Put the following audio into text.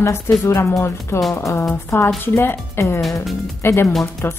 Una stesura molto facile ed è molto